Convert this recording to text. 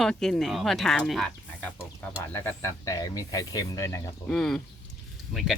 พ่อกินเนี่ยพ่อทานเนี่ย ข้าวผัดนะครับผมข้าวผัดแล้วก็ตำแตงมีไข่เค็มด้วยนะครับผม อืม มีกระ